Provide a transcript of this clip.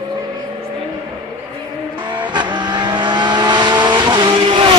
(no speech)